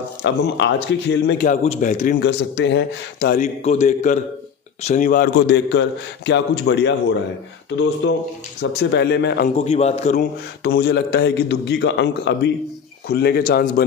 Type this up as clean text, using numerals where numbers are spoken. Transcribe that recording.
अब हम आज के खेल में क्या कुछ बेहतरीन कर सकते हैं, तारीख को देखकर, शनिवार को देखकर क्या कुछ बढ़िया हो रहा है। तो दोस्तों सबसे पहले मैं अंकों की बात करूं तो मुझे लगता है कि दुग्गी का अंक अभी खुलने के चांस बने।